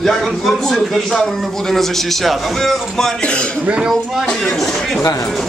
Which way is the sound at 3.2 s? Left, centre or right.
Left.